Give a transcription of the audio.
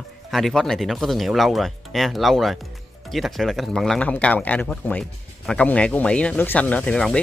Hariford này thì nó có thương hiệu lâu rồi ha, lâu rồi. Chứ thật sự là cái thành phần lăn nó không cao bằng Hariford của Mỹ. Mà công nghệ của Mỹ nó, nước xanh nữa thì mấy bạn biết.